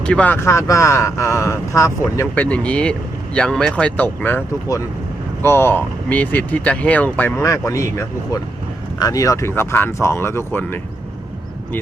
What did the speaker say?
คิดว่าคาดว่า ถ้าฝนยังเป็นอย่างนี้ยังไม่ค่อยตกนะทุกคนก็มีสิทธิ์ที่จะแห้งลงไปมากกว่านี้อีกนะทุกคน อันนี้เราถึงสะพาน2แล้วทุกคนนี่